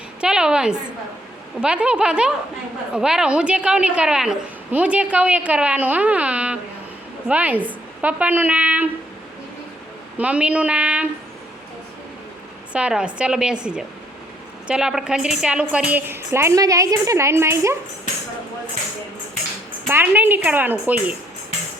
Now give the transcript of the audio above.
ચલો વંશ, ઊભા થો, ઊભા થો, ઊભા રહો. હું જે કહું નહીં કરવાનું, હું જે કહું એ કરવાનું. હા, વંશ, પપ્પાનું નામ, મમ્મીનું નામ? સરસ, ચલો બેસી જાઓ. ચલો, આપણે ખંજરી ચાલુ કરીએ. લાઈનમાં જ આવી જા બેટા, લાઈનમાં આવી જા. બહાર નહીં નીકળવાનું કોઈએ.